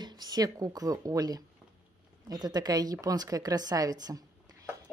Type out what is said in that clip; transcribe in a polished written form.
Все куклы Оли. Это такая японская красавица.